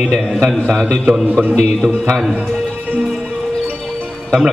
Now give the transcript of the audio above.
แด่ท่านสาธุชนคนดีทุกท่าน